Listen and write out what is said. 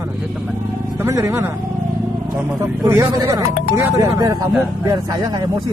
Itu teman. Teman dari mana? Sama. Kuliah atau di mana? Kuliah atau di mana? Biar kamu, biar saya nggak emosi.